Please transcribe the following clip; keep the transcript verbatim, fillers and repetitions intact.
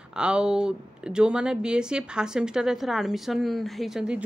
ଆଉ ଯେଉଁମାନେ B S C first semester ଏଥର ଆଡ଼ମିସନ୍ ହେଇଛନ୍ତି।